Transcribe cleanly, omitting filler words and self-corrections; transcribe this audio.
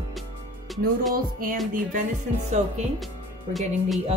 Noodles and the venison soaking. We're getting the